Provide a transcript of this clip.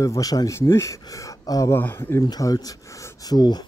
Wahrscheinlich nicht, aber eben halt so.